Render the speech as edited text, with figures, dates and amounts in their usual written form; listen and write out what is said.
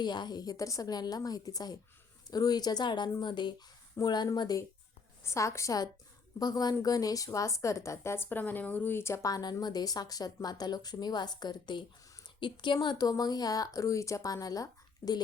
आहे, हे तर सगळ्यांना माहितीच आहे. रुईच्या झाडांमध्ये, मुळांमध्ये साक्षात भगवान गणेश वास करतात. त्याचप्रमाणे मग रुईच्या पानांमध्ये साक्षात माता लक्ष्मी वास करते. इतके महत्त्व मग ह्या रुईच्या पानाला दिले.